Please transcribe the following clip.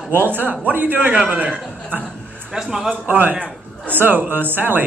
Walter, what are you doing over there? That's my other All right. So, Sally.